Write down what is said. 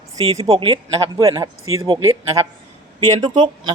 46 ลิตรนะครับเพื่อนนะครับ 46 ลิตรนะครับ เปลี่ยนทุกๆนะ